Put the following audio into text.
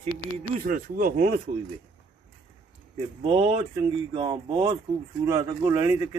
چھگی، دوسرا سوآ ہن سوئی وے۔ تے بہت چنگی گاں، بہت خوبصورت، اگوں لینی تے۔